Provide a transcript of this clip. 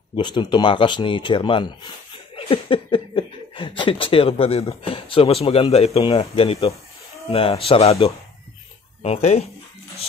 Gustong tumakas ni chairman. Si chairman ito. So mas maganda itong ganito na sarado. Okay?